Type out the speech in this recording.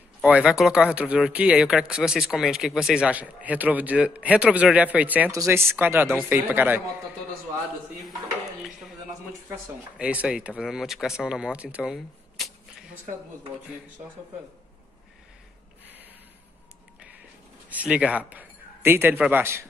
Ó, e vai colocar o retrovisor aqui, aí eu quero que vocês comentem o que que vocês acham. Retrovisor de F800 ou esse quadradão feio pra caralho? A moto tá toda zoada assim, porque a gente tá fazendo as modificações. É isso aí, tá fazendo modificação na moto, então... Vou buscar duas voltinhas aqui só pra... Se liga, rapa. Deita ele pra baixo.